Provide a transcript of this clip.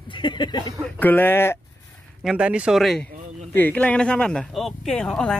Golek ngenteni sore. Piye iki lengene sampean ta? Oke, heeh.